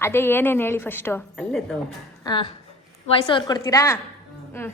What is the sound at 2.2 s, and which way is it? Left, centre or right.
A woman's voice, centre.